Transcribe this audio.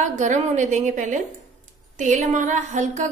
गर्म होने देंगे पहले। तेल हमारा हल्का।